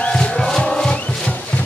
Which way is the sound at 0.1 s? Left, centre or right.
Centre.